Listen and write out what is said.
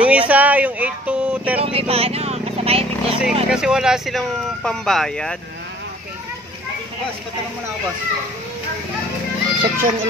Yung isa, yung 8 to Ikaw may 32. paano, kasabayan ni Kasi wala silang pambayad. Boss, patanong mo na ako, boss. Section.